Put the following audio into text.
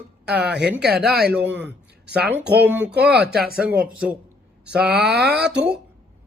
เห็นแก่ได้ลง สังคมก็จะสงบสุข สาธุ